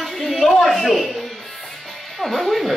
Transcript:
Que nojo! Ah, não é ruim, velho.